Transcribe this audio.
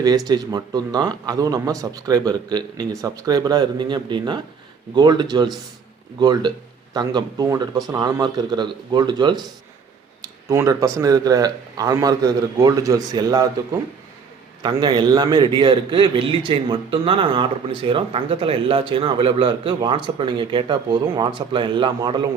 Wastage மட்டும்தான். அதுவும் நம்ம சப்ஸ்கிரைபருக்கு. நீங்கள் சப்ஸ்கிரைபராக இருந்தீங்க அப்படின்னா gold jewels, gold தங்கம் 200% ஹால்மார்க் இருக்கிற கோல்டு ஜுவல்ஸ், 200% இருக்கிற ஹால்மார்க் இருக்கிற கோல்டு ஜுவல்ஸ் எல்லாத்துக்கும் தங்கம் எல்லாமே ரெடியாக இருக்குது. வெள்ளி செயின் மட்டும்தான் நாங்கள் ஆர்டர் பண்ணி செய்கிறோம். தங்கத்தில் எல்லா செயினும் அவைலபிளாக இருக்குது. வாட்ஸ்அப்பில் நீங்கள் கேட்டால் போதும், வாட்ஸ்அப்பில் எல்லா மாடலும்.